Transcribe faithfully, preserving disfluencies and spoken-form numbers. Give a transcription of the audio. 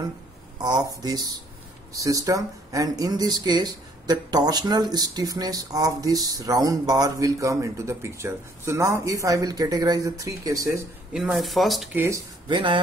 Of this system, and in this case the torsional stiffness of this round bar will come into the picture. So now if I will categorize the three cases, in my first case when I am